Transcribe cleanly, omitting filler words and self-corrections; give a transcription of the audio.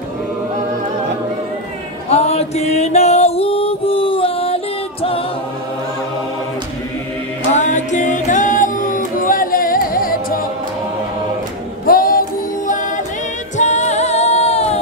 Ha ke na ho bua letho. Ha ke na ho bua letho. Ho bua letho.